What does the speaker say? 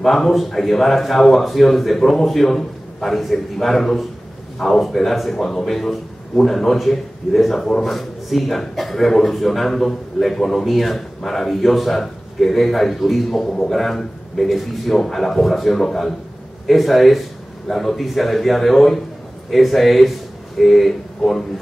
Vamos a llevar a cabo acciones de promoción para incentivarlos a hospedarse cuando menos una noche y de esa forma sigan revolucionando la economía maravillosa que deja el turismo como gran beneficio a la población local. Esa es la noticia del día de hoy, esa es con